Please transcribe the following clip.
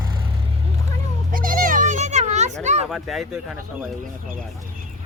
এখানে খাবার দেয় তো এখানে সবাই, ওই জন্য সবাই।